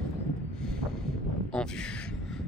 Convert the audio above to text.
En vue.